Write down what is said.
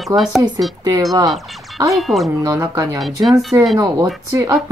詳しい設定は iPhone の中にある純正の Watch アプ